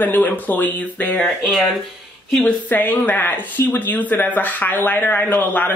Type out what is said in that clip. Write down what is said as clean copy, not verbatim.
The new employees there, and he was saying that he would use it as a highlighter. I know a lot of